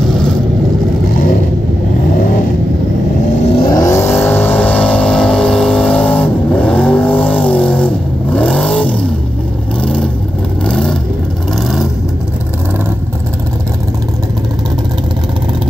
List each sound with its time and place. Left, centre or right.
1.1 s vehicle: left
3.5 s vehicle: centre